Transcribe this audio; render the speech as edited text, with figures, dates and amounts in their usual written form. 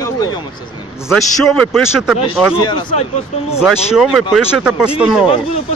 Ознайомився з ним. За що ви пишете За що писати постанову? За що ви пишете постанову? Дивіться, у вас буде.